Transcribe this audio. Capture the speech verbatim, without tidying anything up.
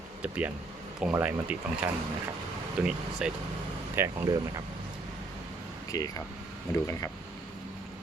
จะเปลี่ยนพวงมาลัย multifunction นะครับ ตัวนี้ใส่ แทนของเดิมนะครับ โอเคครับ มาดูกันครับ